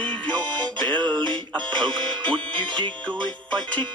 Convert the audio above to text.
Your belly a poke? Would you giggle if I tickled?